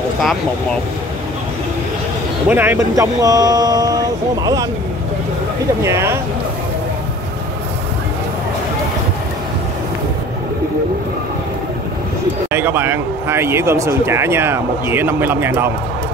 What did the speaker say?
1811. Bữa nay bên trong không có mở anh, phía trong nhà. Đây các bạn, hai dĩa cơm sườn chả nha, một dĩa 55.000 đồng.